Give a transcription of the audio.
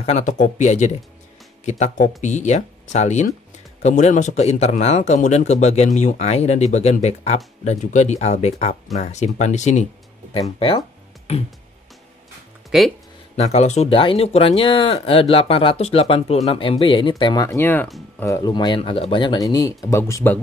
Atau copy aja deh. Kita copy ya, salin. Kemudian masuk ke internal, kemudian ke bagian MIUI dan di bagian backup dan juga di all backup. Nah, simpan di sini, tempel. Oke. Nah, kalau sudah, ini ukurannya 886 MB ya. Ini temanya lumayan agak banyak dan ini bagus-bagus.